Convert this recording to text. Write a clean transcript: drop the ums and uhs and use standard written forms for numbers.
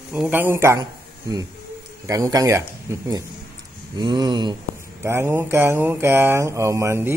Ungkang-ungkang. Ungkang-ungkang ya. Kang, ungkang, ungkang. Oh, mandi.